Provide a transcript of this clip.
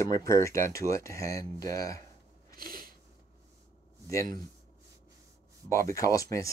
Some repairs done to it, and then Bobby Callspins